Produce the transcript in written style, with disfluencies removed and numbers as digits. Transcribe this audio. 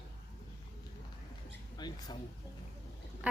Ein V.